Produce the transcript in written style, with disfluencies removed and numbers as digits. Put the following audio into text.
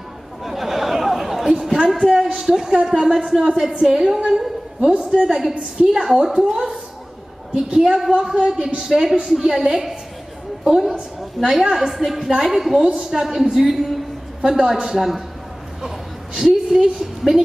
Ich kannte Stuttgart damals nur aus Erzählungen, wusste, da gibt es viele Autos, die Kehrwoche, den schwäbischen Dialekt und, naja, ist eine kleine Großstadt im Süden von Deutschland. Schließlich bin ich